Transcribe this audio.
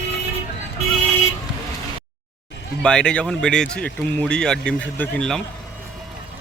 বাইরে যখন বেরিয়েছি একটু মুড়ি আর ডিম সিদ্ধ কিনলাম।